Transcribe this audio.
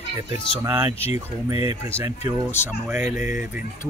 Personaggi come per esempio Samuele Ventura.